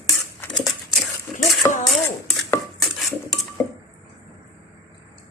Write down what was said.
คลุกเคล้า